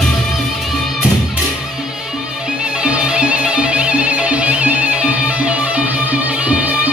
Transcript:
(no speech)